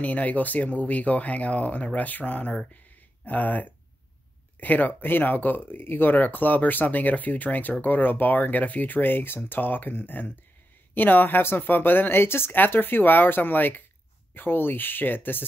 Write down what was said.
You go see a movie, go hang out in a restaurant, or hit up, you know, you go to a club or something, get a few drinks, or go to a bar and get a few drinks and talk and have some fun. But then it just, after a few hours, I'm like, holy shit, this is